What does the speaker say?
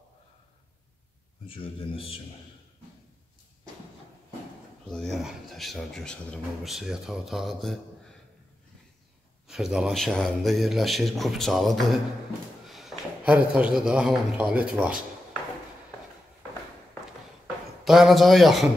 Gördüyünüz kimi. Burada yenə təkrar göstərirəm. O birisi yataq otağıdır. Xırdalan şəhərində yerləşir, kupçalıdır. Hər etajda da hamam tualet var. Dayanacağa yaxındır.